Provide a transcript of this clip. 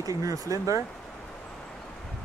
Ik nu een vlinder.